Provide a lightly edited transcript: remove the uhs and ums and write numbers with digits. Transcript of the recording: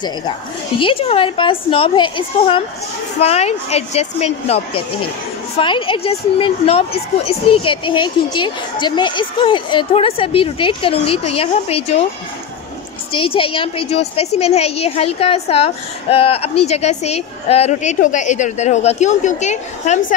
जाएगा। ये जो हमारे पास नॉब है, इसको हम fine adjustment knob कहते हैं। Fine adjustment knob इसको इसलिए कहते हैं क्योंकि जब मैं इसको थोड़ा सा भी रोटेट करूँगी तो यहाँ पे जो स्टेज है, यहाँ पे जो स्पेसिमेन है, ये हल्का सा अपनी जगह से रोटेट होगा, इधर उधर होगा। क्यों? क्योंकि हम सब।